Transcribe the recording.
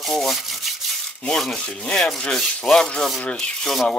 Можно сильнее обжечь, слабже обжечь, все на